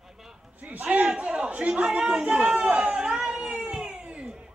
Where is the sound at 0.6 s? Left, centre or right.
Right.